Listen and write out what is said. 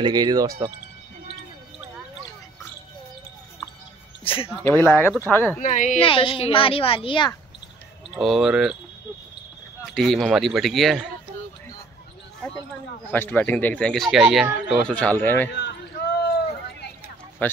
चली गई थी दोस्तों। ये मुझे लाया तू ठाक है? नहीं, नहीं, हमारी वाली है। और टीम हमारी बढ़ गई है। फर्स्ट बैटिंग देखते हैं किसकी आई है। टॉस उछाल रहे हैं। फर्स्ट।